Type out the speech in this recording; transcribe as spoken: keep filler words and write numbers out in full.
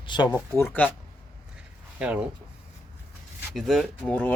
ചുമക്കൂർക്ക ആണ് ഇത്. മുറിവ്.